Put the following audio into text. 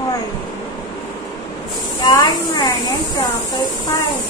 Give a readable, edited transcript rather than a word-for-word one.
Yan, chocolate pie.